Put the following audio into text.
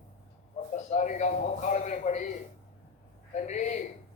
ఒక్కసారిగా మోకాళ్ళ మీద పడి, తండ్రి.